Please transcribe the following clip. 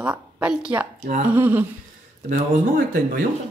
Palkia. Ah. Eh ben heureusement que t'as une brillante.